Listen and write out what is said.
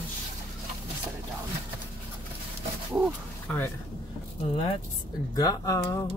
Set it down. Ooh. All right, let's go.